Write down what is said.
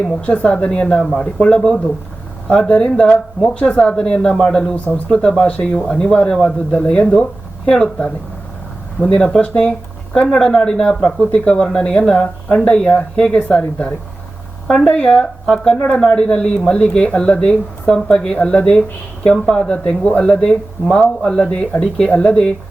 ಮೋಕ್ಷ ಸಾಧನೆಯನ್ನು ಮಾಡಿಕೊಳ್ಳಬಹುದು. ಆದ್ದರಿಂದ ಮೋಕ್ಷ ಸಾಧನೆಯನ್ನು ಮಾಡಲು ಸಂಸ್ಕೃತ ಭಾಷೆಯು ಅನಿವಾರ್ಯವಾದುದಲ್ಲ ಎಂದು ಹೇಳುತ್ತಾನೆ. ಮುಂದಿನ ಪ್ರಶ್ನೆ, ಕನ್ನಡ ನಾಡಿನ ಪ್ರಾಕೃತಿಕ ವರ್ಣನೆಯನ್ನು ಅಂಡಯ್ಯ ಹೇಗೆ ಸಾರಿದ್ದಾರೆ? ಅಂಡಯ್ಯ ಆ ಕನ್ನಡ ನಾಡಿನಲ್ಲಿ ಮಲ್ಲಿಗೆ ಅಲ್ಲದೆ, ಸಂಪಗೆ ಅಲ್ಲದೆ, ಕೆಂಪಾದ ತೆಂಗು ಅಲ್ಲದೆ, ಮಾವು ಅಲ್ಲದೆ, ಅಡಿಕೆ ಅಲ್ಲದೆ.